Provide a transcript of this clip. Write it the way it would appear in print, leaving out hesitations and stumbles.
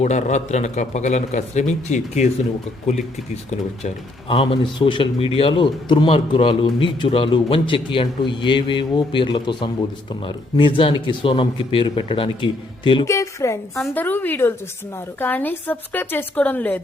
కూడా రాత్రనక పగలనక శ్రమించి కేసుని ఒక కొలిక్కి తీసుకుని వచ్చారు. ఆమెని సోషల్ మీడియాలో దుర్మార్గురాలు, నీచురాలు, వంచకి అంటూ ఏవేవో పేర్లతో సంబోధిస్తున్నారు. నిజానికి సోనంకి పేరు పెట్టడానికి తెలుగు ఓకే ఫ్రెండ్స్, అందరూ వీడియోలు చూస్తున్నారు కానీ సబ్స్క్రైబ్ చేసుకోవడం లేదు.